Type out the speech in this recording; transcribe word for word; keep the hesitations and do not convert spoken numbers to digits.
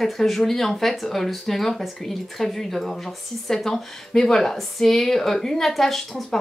Très très joli en fait euh, le soutien-gorge parce qu'il est très vieux, il doit avoir genre six sept ans. Mais voilà, c'est euh, une attache transparente.